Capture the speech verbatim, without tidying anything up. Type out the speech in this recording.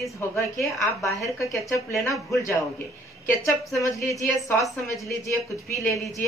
होगा कि आप बाहर का केचप लेना भूल जाओगे। केचप समझ लीजिए, सॉस समझ लीजिए, कुछ भी ले लीजिए।